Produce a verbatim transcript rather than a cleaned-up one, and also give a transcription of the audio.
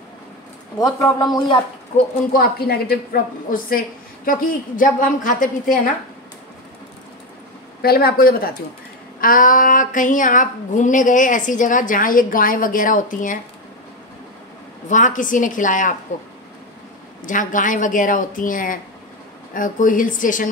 बहुत प्रॉब्लम हुई आपको, उनको आपकी नेगेटिव उससे, क्योंकि जब हम खाते पीते हैं ना, पहले मैं आपको ये बताती हूँ, आ, कहीं आप घूमने गए ऐसी जगह जहाँ ये गाय वगैरह होती हैं, वहाँ किसी ने खिलाया आपको, जहाँ गाय वगैरह होती हैं, कोई हिल स्टेशन।